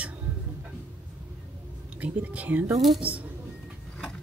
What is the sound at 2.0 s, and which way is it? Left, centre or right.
Speech, centre.